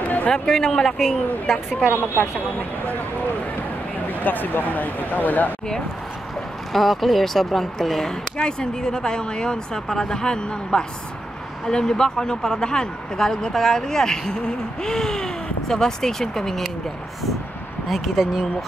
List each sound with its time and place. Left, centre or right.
0.0 s a sound: left
0.3 s speech: centre
4.1 s speech: left
6.7 s speech: centre
17.8 s speech: centre